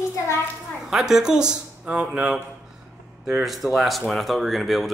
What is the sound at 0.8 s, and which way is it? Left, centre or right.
Speech, centre.